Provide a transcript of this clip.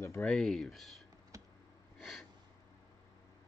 The Braves.